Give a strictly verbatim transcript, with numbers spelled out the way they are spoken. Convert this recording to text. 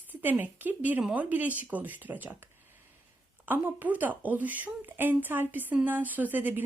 Demek ki bir mol bileşik oluşturacak. Ama burada oluşum entalpisinden söz edebilmek